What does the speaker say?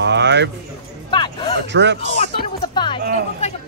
5. 5. A trip. Oh, I thought it was a 5. It looked like a